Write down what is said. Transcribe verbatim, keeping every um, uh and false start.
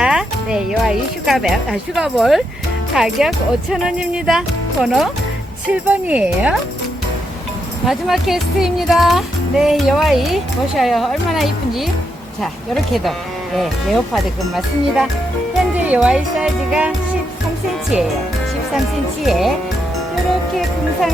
네, 이 아이 슈가벨, 아, 슈가볼 가격 오천 원입니다. 번호 칠 번이에요. 마지막 게스트입니다. 네, 이 아이 보셔요. 얼마나 이쁜지. 자, 이렇게도 네, leopard 금 맞습니다. 현재 이 아이 사이즈가 십삼 센티미터예요. 십삼 센티미터에 이렇게 금상.